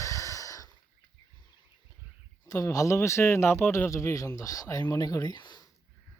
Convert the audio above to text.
তবে ভালোবেসে না পাওয়াটা সবচেয়ে বেশি সুন্দর আমি মনে করি।